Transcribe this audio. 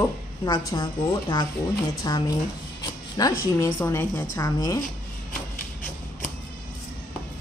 နောက်ခြမ်းကိုဒါကိုညှက်ချမယ်နော်။ရီမင်းစွန်းနဲ့ညှက်ချမယ်။